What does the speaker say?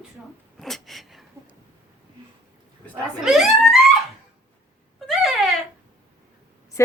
Trump. Orası Bu ne?